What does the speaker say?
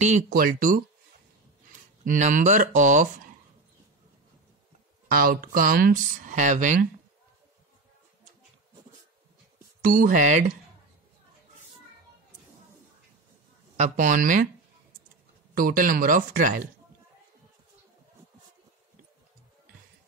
T equal to number of outcomes having two head upon में total number of trial.